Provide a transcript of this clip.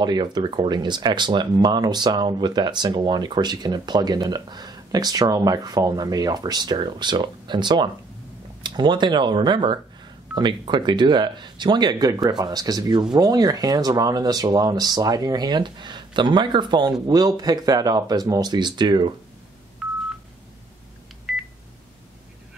Of the recording is excellent. Mono sound with that single one. Of course, you can plug in an external microphone that may offer stereo, so and so on. One thing I'll remember, let me quickly do that. So you want to get a good grip on this, because if you're rolling your hands around in this or allowing to slide in your hand, the microphone will pick that up, as most of these do.